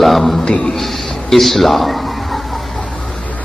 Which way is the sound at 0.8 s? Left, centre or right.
Centre.